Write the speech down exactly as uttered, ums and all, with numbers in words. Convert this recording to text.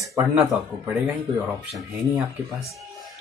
पढ़ना तो आपको पड़ेगा ही, कोई और ऑप्शन है नहीं आपके पास।